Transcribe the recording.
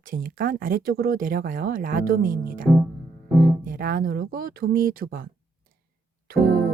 되니까 아래쪽으로 내려가요. 라도미입니다. 네, 라 누르고 도미 두 번. 도.